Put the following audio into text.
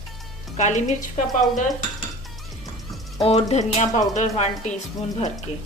काली मिर्च का पाउडर और धनिया पाउडर 1 टीस्पून भर के।